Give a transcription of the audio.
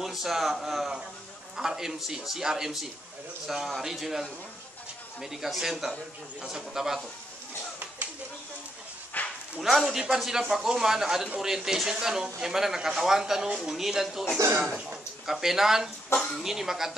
Sa RMC, CRMC, sa Regional Medical Center sa Cotabato. Unan u di pan silan pakauma na aden orientation tanu, ya mana na katawan tanu u ngin antu i kapenan, u ngin i